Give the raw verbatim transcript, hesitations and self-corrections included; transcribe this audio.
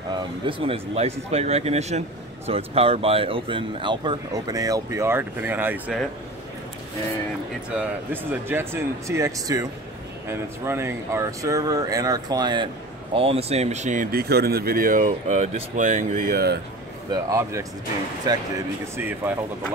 Um, this one is license plate recognition, so it's powered by OpenALPR, Open A L P R, depending on how you say it. And it's a, this is a Jetson T X two, and it's running our server and our client all on the same machine, decoding the video, uh, displaying the, uh, the objects that's being detected. You can see if I hold up the